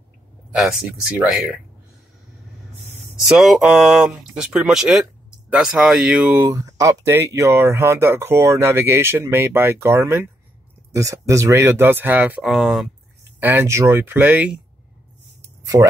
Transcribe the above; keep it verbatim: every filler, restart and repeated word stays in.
As you can see right here. So, um, that's pretty much it. That's how you update your Honda Accord navigation made by Garmin. This, this radio does have, um, Android Play for